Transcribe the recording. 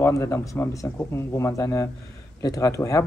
Worden sind. Da muss man ein bisschen gucken, wo man seine Literatur